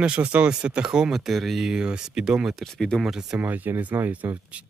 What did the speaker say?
Що осталося тахометр і спідометр. Спідометр це мають, я не знаю, це.